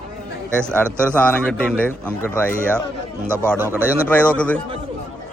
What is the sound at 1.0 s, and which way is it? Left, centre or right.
A man's voice, centre.